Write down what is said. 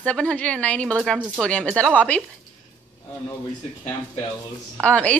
790 milligrams of sodium. Is that a lot, babe? I don't know, but you said Campbell's. 8